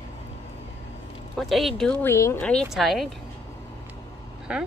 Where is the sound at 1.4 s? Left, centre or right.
Centre.